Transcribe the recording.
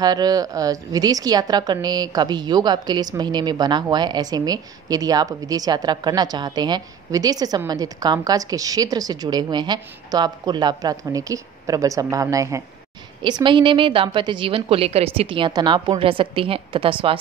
विदेश की यात्रा करने का भी योग आपके लिए इस महीने में बना हुआ है। ऐसे में यदि आप विदेश यात्रा करना चाहते हैं, विदेश से संबंधित कामकाज के क्षेत्र से जुड़े हुए हैं, तो आपको लाभ प्राप्त होने की प्रबल संभावनाएं हैं। इस महीने में दाम्पत्य जीवन को लेकर स्थितियां तनावपूर्ण रह सकती हैं तथा स्वास्थ्य।